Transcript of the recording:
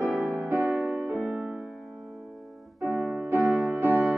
(no speech)